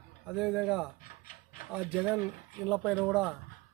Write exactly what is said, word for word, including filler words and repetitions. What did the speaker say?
అదేవిధంగా ఆ జగన్ ఇళ్లపైన కూడా.